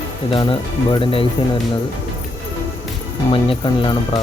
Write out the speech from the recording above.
ഇതാണ് ബേർഡിന്റെ ഐസൈൻ വരുന്നത്. മഞ്ഞക്കണ്ണിലാണ് പ്രാവ്.